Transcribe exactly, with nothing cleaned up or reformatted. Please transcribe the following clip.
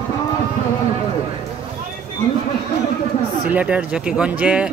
সিলেটের জকিগঞ্জে।